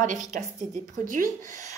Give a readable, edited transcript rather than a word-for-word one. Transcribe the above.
L'efficacité des produits.